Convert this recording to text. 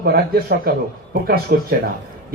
বা রাজ্যের সরকার হোক, প্রকাশ করছে না।